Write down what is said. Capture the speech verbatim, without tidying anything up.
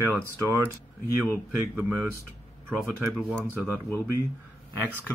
Okay, let's start. Here we'll pick the most profitable one, so that will be excavator.